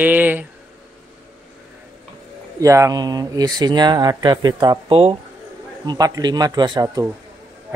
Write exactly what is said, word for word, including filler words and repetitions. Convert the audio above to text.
Yang isinya ada Betapo empat lima dua satu.